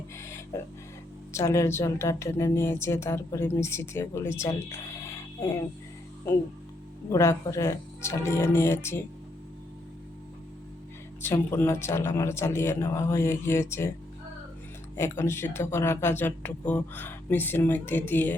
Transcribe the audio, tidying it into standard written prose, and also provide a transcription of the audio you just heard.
চালের জলটা টেনে নিয়েছে। তারপরে মিক্সিতে গুলি চাল গুঁড়া করে চালিয়ে নিয়েছি। সম্পূর্ণ চাল আমার চালিয়ে নেওয়া হয়ে গিয়েছে। এখন সিদ্ধ করা গাজরটুকু মিক্সির মধ্যে দিয়ে।